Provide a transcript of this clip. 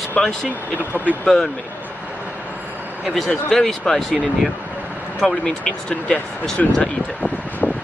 Spicy, it'll probably burn me. If it says very spicy in India, it probably means instant death as soon as I eat it.